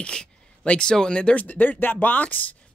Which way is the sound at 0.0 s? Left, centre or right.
Centre.